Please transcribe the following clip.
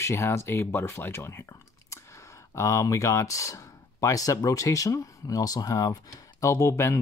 She has a butterfly joint here. We got bicep rotation. We also have elbow bend.